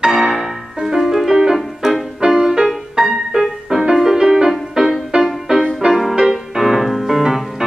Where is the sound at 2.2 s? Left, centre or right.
Centre.